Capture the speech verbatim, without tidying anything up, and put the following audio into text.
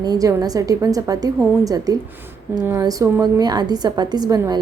आणि जेवणासाठी पण चपाती होऊन जातील. सो मग मी आधी चपातीच बनवायला.